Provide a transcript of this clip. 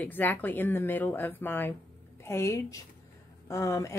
Exactly in the middle of my page. And